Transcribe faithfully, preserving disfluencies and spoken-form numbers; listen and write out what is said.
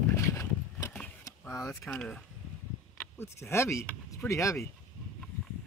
Wow, that's kind of, it's heavy. It's pretty heavy.